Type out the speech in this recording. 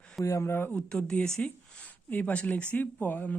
আমরা উত্তর দিয়েছি, এই পাশে লিখছি প।